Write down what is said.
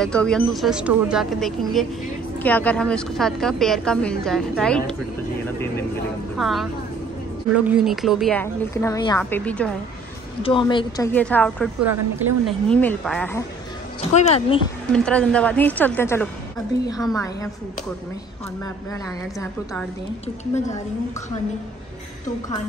तो अभी हम दूसरे स्टोर जाके देखेंगे कि अगर हमें उसके साथ का पेयर का मिल जाए, राइट? तो चाहिए ना 3 दिन के लिए। हाँ, हम लोग यूनिक्लो भी आए, लेकिन हमें यहाँ पे भी जो है जो हमें चाहिए था आउटफिट पूरा करने के लिए वो नहीं मिल पाया है। तो कोई बात नहीं, मिंत्रा जिंदाबाद नहीं, चलते हैं चलो। अभी हम आए हैं फूड कोर्ट में और मैं अपने लाइनर्स यहाँ पे उतार दिए क्योंकि मैं जा रही हूँ खाने। तो खाने।